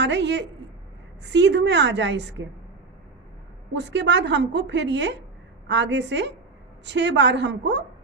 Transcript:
ये सीध में आ जाए इसके। उसके बाद हमको फिर ये आगे से 6 बार हमको।